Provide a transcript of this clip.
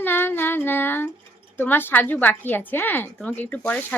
না না না, তোমার সাজু বাকি আছে, হ্যাঁ, তোমাকে একটু পরে।